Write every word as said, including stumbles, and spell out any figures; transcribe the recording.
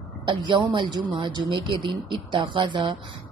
अल-यौम अल-जुमा, जुमे के दिन, इत्तख़ज़ा।